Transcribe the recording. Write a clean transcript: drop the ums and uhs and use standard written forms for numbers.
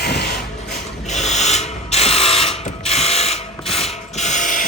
(no speech)